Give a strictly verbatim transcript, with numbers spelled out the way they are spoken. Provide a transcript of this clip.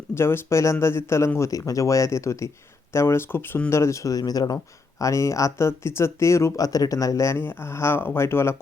ज्यावेळेस पहिल्यांदा जी तलंग होती, म्हणजे वयात येत होती, त्यावेळेस खूप सुंदर दिसत होती मित्रांनो. आणि आता तिचं ते रूप आता रिटर्न आलेलं आहे. आणि हा व्हाईटवाला.